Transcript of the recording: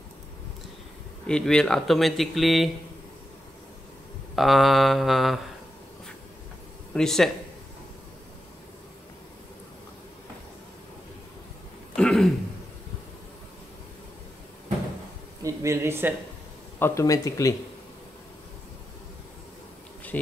It will automatically reset. It will reset automatically.